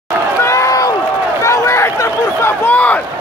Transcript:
Não! Não entra, por favor!